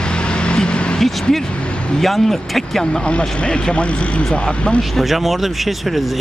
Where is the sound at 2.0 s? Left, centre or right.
Centre.